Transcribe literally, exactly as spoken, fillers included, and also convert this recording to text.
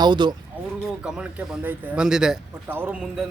ಹೌದು. ಅವ್ರಿಗೂ ಗಮನಕ್ಕೆ ಬಂದೈತೆ. ಬಂದಿದೆ. ಬಟ್ ಅವರು ಮುಂದೆ.